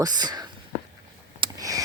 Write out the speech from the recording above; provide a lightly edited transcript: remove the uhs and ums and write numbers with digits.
Ось.